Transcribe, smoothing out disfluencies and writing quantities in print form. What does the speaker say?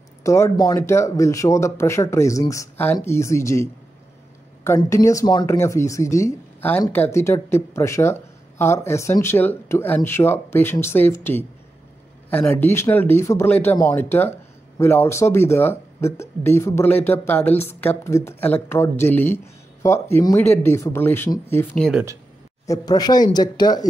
Third monitor will show the pressure tracings and ECG. Continuous monitoring of ECG and catheter tip pressure are essential to ensure patient safety. An additional defibrillator monitor will also be there with defibrillator paddles kept with electrode jelly for immediate defibrillation if needed. A pressure injector